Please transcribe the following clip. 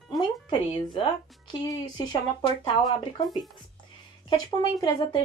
Uma empresa que se chama Portal Abre Campinas, que é tipo uma empresa.